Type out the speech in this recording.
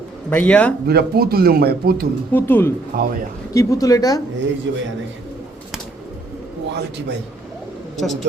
ভাইয়া। দুইটা পুতুল দিম ভাই, পুতুল। পুতুল? হ্যাঁ ভাইয়া। কি পুতুল এটা? এই যে ভাইয়া দেখেন কোয়ালিটি ভাই।